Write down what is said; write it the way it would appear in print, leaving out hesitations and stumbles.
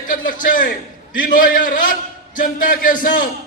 एकच लक्ष आहे, दिन हो या रात, जनता के साथ.